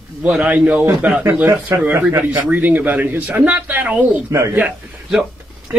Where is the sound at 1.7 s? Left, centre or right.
Right.